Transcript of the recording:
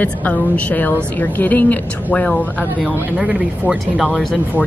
Its own shells. You're getting 12 of them and they're gonna be $14.40.